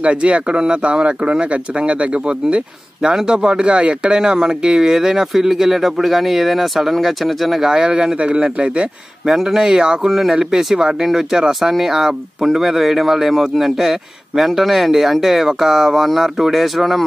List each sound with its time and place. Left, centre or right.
0.0 s speech: right; by 7.7 s centre
7.7 s speech: centre
9.2 s speech: centre